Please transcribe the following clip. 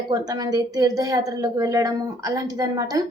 కొంతమంది తీర్థయాత్రలకు వెళ్ళడము అలాంటిదన్నమాట.